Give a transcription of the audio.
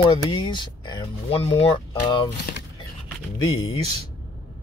More of these and one more of these.